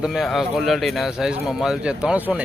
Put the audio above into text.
તમે આ ક્વોલિટીના સાઇઝમાં માલ છે 300.